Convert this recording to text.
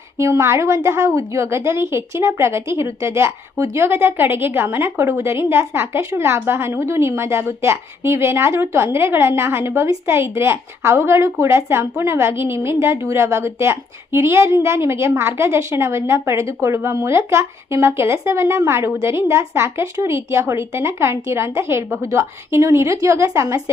ನೀವು ಮಾಡುವಂತಹ ಉದ್ಯೋಗದಲ್ಲಿ ಹೆಚ್ಚಿನ ಪ್ರಗತಿ ಇರುತ್ತದೆ. ಉದ್ಯೋಗದ ಕಡೆಗೆ ಗಮನ ಕೊಡುವುದರಿಂದ ಸಾಕಷ್ಟು ಲಾಭ ಅನ್ನುವುದು ನಿಮ್ಮದಾಗುತ್ತೆ. ನೀವೇನಾದರೂ ತೊಂದರೆಗಳನ್ನು ಅನುಭವಿಸ್ತಾ ಇದ್ದರೆ ಅವುಗಳು ಕೂಡ ಸಂಪೂರ್ಣವಾಗಿ ನಿಮ್ಮಿಂದ ದೂರವಾಗುತ್ತೆ. ಹಿರಿಯರಿಂದ ನಿಮಗೆ ಮಾರ್ಗದರ್ಶನವನ್ನು ಪಡೆದುಕೊಳ್ಳುವ ಮೂಲಕ ನಿಮ್ಮ ಕೆಲಸವನ್ನು ಮಾಡುವುದರಿಂದ ಸಾಕಷ್ಟು ರೀತಿಯ ಒಳಿತನ್ನು ಕಾಣ್ತೀರಾ ಅಂತ ಹೇಳಬಹುದು. ಇನ್ನು ನಿರುದ್ಯೋಗ ಸಮಸ್ಯೆ.